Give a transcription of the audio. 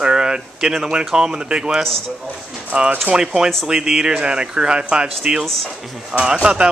Getting in the win column in the Big West. 20 points to lead the Eaters and a career high 5 steals. I thought that